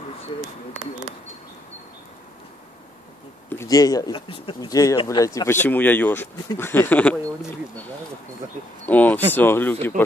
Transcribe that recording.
Где я, блядь, и почему я ёж? Его не видно, да? О, все, глюки.